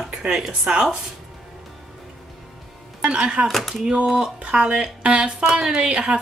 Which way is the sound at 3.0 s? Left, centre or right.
Centre.